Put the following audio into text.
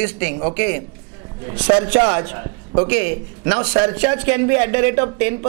This thing, okay. Surcharge, okay. Now surcharge can be at the rate of 10%